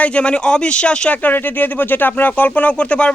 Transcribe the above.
যে মানে অবিশ্বাস্য একটা রেটে দিয়ে দিব, যেটা আপনারা কল্পনাও করতে পারবেন।